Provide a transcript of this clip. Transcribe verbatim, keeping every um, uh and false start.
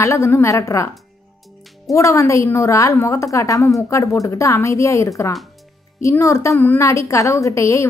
நல்லதுன்னு மிரட்டுறா. கூட வந்த இன்னொரு ஆள் முகத்தை காட்டாம முக்காடு போட்டுக்கிட்டு அமைதியா இருக்கிறான். இன்னொருத்தன் முன்னாடி கதவுகிட்டேயே.